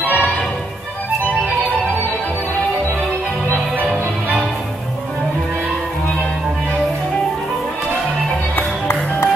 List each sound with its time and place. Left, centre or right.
0.0 s music: right
8.5 s music: left